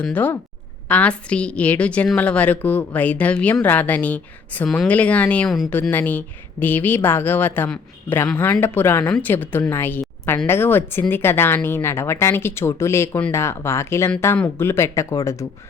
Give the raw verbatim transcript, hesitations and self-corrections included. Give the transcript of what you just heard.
ఆ స్త్రీ ఏడు జన్మల వరకు వైధవ్యం రాదని, సుమంగళిగానే ఉంటుందని దేవీ భాగవతం, బ్రహ్మాండ పురాణం చెబుతున్నాయి. పండగ వచ్చింది కదా అని నడవటానికి చోటు లేకుండా వాకిలంతా ముగ్గులు పెట్టకూడదు.